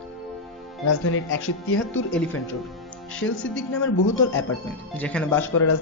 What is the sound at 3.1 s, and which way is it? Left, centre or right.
Speech, left.